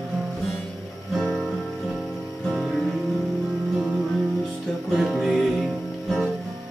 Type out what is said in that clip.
You stuck with me.